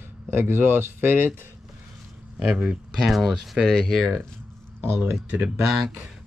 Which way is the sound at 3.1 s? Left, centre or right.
Centre.